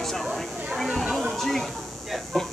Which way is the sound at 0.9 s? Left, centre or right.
Centre.